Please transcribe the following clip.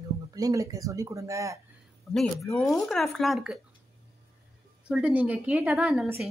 உங்கள் பிள்ளைங்களுக்கு சொல்லிக் கொடுங்க, இன்னும் எவ்வளோ கிராஃப்ட்லாம் இருக்குது சொல்லிட்டு நீங்கள் கேட்டால் தான் என்னால் செய்ய.